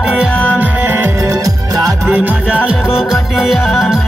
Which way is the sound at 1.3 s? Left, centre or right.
Right.